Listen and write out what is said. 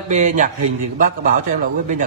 USB nhạc hình thì các bác báo cho em là USB nhạc.